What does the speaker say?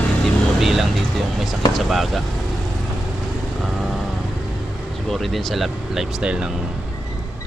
Hindi mo mabilang dito yung may sakit sa baga. Siguro din sa lifestyle ng.